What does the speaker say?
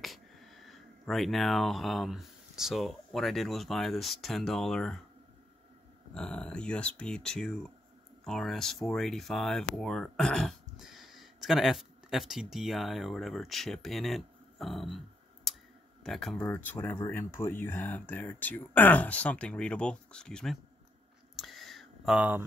Right now, so what I did was buy this $10 USB to RS-485, or it's got an FTDI or whatever chip in it that converts whatever input you have there to something readable, excuse me.